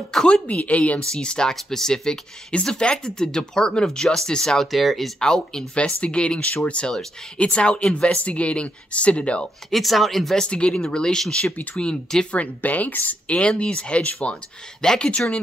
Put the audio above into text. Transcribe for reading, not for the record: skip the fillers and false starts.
Could be AMC stock specific is the fact that the Department of Justice out there is out investigating short sellers. It's out investigating Citadel. It's out investigating the relationship between different banks and these hedge funds. That could turn into